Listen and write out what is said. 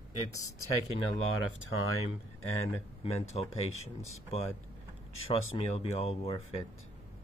It's taking a lot of time and mental patience, but trust me, it'll be all worth it.